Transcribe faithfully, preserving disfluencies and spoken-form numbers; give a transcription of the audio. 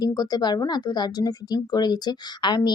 করতে পারবো না, তো তার জন্য ফিটিং করে দিচ্ছে। আর মেয়ে।